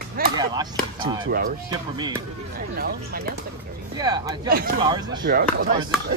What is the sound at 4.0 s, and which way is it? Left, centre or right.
Speech, centre.